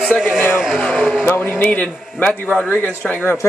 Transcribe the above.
Second now. Not what he needed. Matthew Rodriguez trying to go around.